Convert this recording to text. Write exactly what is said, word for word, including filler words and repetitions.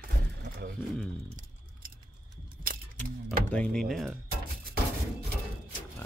Hmm. I don't think you need that.